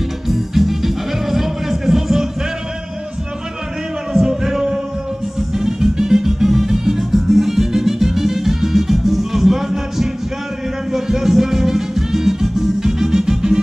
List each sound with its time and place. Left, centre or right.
0.3 s music: centre
4.1 s music: centre